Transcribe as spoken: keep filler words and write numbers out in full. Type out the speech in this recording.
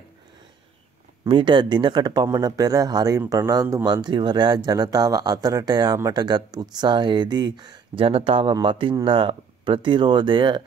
මීට දිනකට පමණ පෙර හරීන් ප්‍රනාන්දු මන්ත්‍රීවරයා ජනතාව අතරට යාමට ගත් උත්සාහයේදී ජනතාව මතින් ආ ප්‍රතිරෝධය.